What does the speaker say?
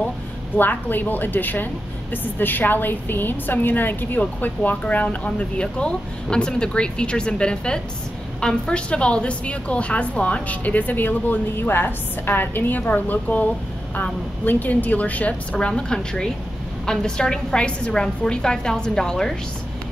Black Label Edition. This is the Chalet theme, so I'm gonna give you a quick walk around on the vehicle, on some of the great features and benefits. First of all, this vehicle has launched. It is available in the US at any of our local Lincoln dealerships around the country. The starting price is around $45,000.